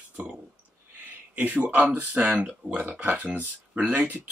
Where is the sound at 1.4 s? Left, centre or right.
Right.